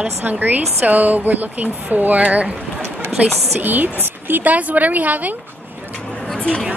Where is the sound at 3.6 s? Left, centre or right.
Right.